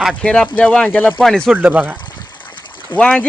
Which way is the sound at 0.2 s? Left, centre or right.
Centre.